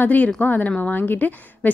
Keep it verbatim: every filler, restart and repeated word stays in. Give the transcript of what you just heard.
மாதிரி இருக்கும். அதை நம்ம வாங்கிட்டு.